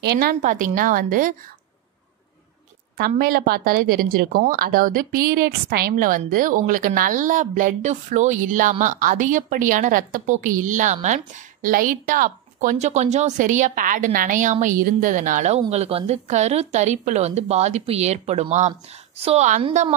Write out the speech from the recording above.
என்னன்னு பார்த்தீங்கன்னா வந்து தம்மையில் பார்த்தாலே தெரிஞ்சிருக்கும். அதாவது பீரியட்ஸ் டைமில் வந்து உங்களுக்கு நல்லா பிளட்டு ஃப்ளோ இல்லாமல், அதிகப்படியான ரத்தப்போக்கு இல்லாமல், லைட்டாக கொஞ்சம் கொஞ்சம் சரியாக பேடு நனையாமல் இருந்ததுனால உங்களுக்கு வந்து கருத்தரிப்பில் வந்து பாதிப்பு ஏற்படுமா? ஸோ அந்த